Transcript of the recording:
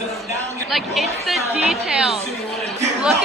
Like, it's the details. Look.